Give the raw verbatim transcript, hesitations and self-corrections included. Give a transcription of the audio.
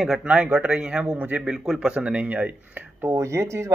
घटनाएं घट रही हैं वो मुझे बिल्कुल पसंद नहीं आई। तो ये चीज़।